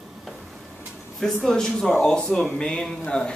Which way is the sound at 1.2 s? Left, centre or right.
Centre.